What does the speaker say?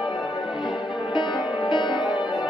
(no speech)